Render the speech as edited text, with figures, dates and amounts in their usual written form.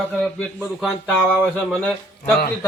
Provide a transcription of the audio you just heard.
પેટમાં દુખાન, તાવ આવે છે, મને તકલીફ.